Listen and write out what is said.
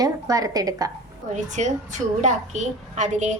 വറുത്തെടുക്കാം. ഒഴിച്ച് ചൂടാക്കി അതിലേക്ക്.